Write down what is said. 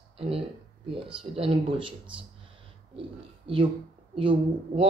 any BS, any bullshit. You.